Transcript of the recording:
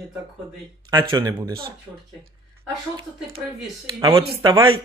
Так ходить. А чо не будеш? А, чорті. А що то ти привіз? І А от вставай.